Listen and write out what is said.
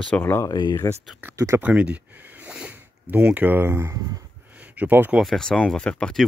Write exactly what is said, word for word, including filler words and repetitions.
Sort là et il reste toute, toute l'après-midi. Donc, euh, je pense qu'on va faire ça. On va faire partir.